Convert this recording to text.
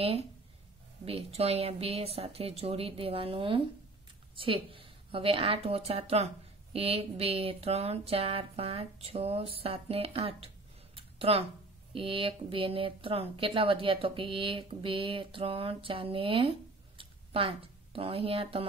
2. જો અહીંયા 2 સાથે જોડી દેવાનું છે. હવે 8 ઓછા 3, 1 2 3 4 5 6 7 ને 8, 3 1 2 ને 3, કેટલા વધ્યા? તો કે 1 2 3 4 ને 5. તો અહીંયા તમારે.